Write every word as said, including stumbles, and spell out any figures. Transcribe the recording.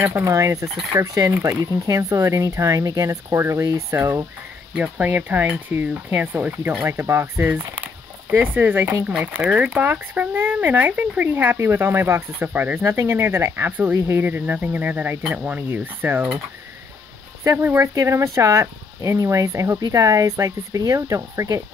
Up online, it's a subscription, but you can cancel at any time. Again, it's quarterly, so you have plenty of time to cancel if you don't like the boxes. This is, I think, my third box from them, and I've been pretty happy with all my boxes so far. There's nothing in there that I absolutely hated and nothing in there that I didn't want to use, so it's definitely worth giving them a shot. Anyways, I hope you guys like this video. Don't forget